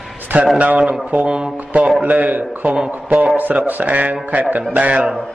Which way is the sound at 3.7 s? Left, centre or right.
Right.